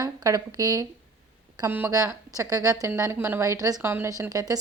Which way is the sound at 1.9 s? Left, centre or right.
Right.